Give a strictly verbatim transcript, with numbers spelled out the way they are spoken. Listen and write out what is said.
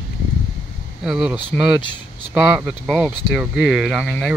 A little smudge spot, but the bulb's still good. I mean, they